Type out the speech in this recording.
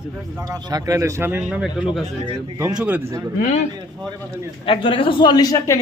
সাকরাইলের শামীম নামে একটা লোক আছে, ধ্বংস করে দিছে। একজনের কাছে 44 লাখ টাকা।